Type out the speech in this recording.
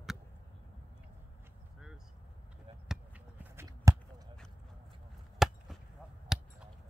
Service. Yeah.